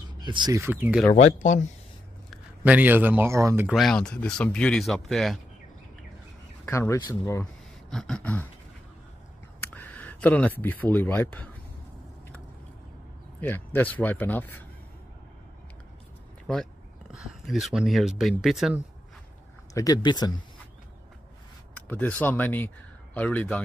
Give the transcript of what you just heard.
Let's see if we can get a ripe one. Many of them are on the ground. There's some beauties up there. I can't reach them though. They don't have to be fully ripe. Yeah, that's ripe enough. Right. This one here has been bitten. They get bitten. But there's so many, I really don't.